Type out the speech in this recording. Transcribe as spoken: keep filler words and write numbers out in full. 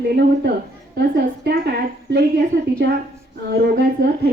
होतं. तसंच त्या काळात प्लेग या साथीच्या अ, रोगाचं.